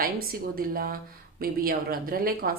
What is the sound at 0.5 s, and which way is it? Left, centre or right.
Speech, right.